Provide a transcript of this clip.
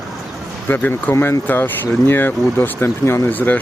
Pewien komentarz nieudostępniony zresztą.